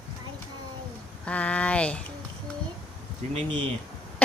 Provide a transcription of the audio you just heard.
ไป ไป จริงไม่มี